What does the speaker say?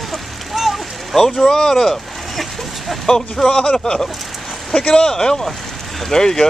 Hold your rod up. Hold your rod up. Pick it up. Help. There you go.